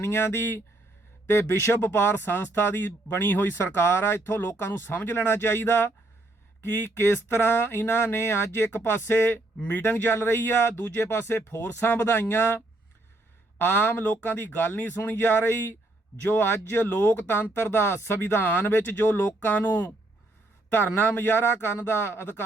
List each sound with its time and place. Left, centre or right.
0.0 s speech: left